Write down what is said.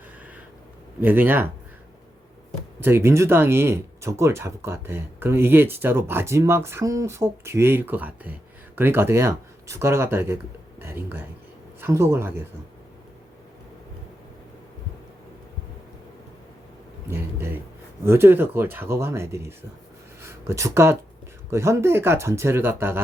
왜 그냥 저기 민주당이 정권을 잡을 것 같아. 그럼 이게 진짜로 마지막 상속 기회일 것 같아. 그러니까 어떻게 그냥 주가를 갖다 이렇게 내린 거야, 이게. 상속을 하기 위해서. 네, 네. 이쪽에서 그걸 작업하는 애들이 있어. 그 주가, 그 현대가 전체를 갖다가.